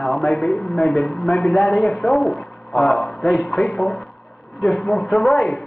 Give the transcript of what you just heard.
Now, maybe that is so. These people just want to race.